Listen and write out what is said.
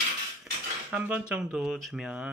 한 번 정도 주면.